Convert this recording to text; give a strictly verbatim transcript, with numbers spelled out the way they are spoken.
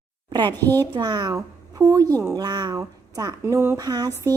ประเทศลาว ผู้หญิงลาวจะนุ่งผ้าซิ่น